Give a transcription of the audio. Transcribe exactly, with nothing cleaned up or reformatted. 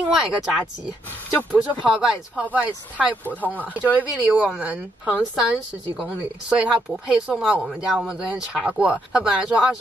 另外一个炸鸡，就不是 Popeyes，Popeyes 太普通了。Jollibee 离我们好像三十几公里，所以它不配送到我们家。我们昨天查过，他本来说二十。